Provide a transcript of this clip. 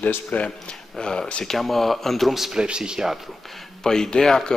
Despre, se cheamă În drum spre psihiatru. Pe ideea că